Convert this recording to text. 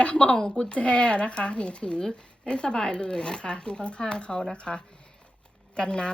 หม่องกุญแจนะคะนี่ถือได้สบายเลยนะคะ ดูข้างๆเขานะคะ กันน้ำ